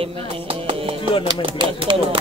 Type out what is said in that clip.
Più ornamenti.